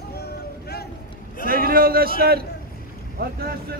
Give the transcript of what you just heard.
Sevgili yoldaşlar, arkadaşlar.